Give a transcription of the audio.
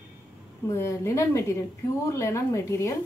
Linen material, pure linen material.